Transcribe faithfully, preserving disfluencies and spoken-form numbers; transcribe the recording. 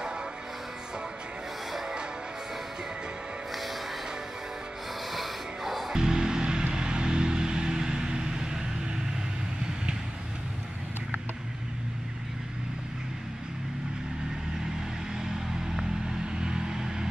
(no speech)